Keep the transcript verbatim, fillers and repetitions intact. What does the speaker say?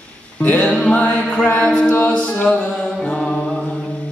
In my craft or southern art.